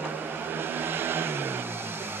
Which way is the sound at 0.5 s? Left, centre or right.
Right.